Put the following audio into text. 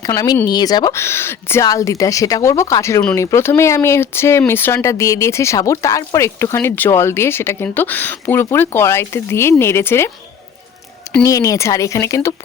এখন আমি নিয়ে যাব জাল দিতে, আর সেটা করবো কাঠের উনুনে। প্রথমে আমি হচ্ছে মিশ্রণটা দিয়ে দিয়েছি সাবুর, তারপর একটুখানি জল দিয়ে সেটা কিন্তু পুরোপুরি কড়াইতে দিয়ে নেড়ে চেড়ে নিয়ে নিয়েছে। আর এখানে কিন্তু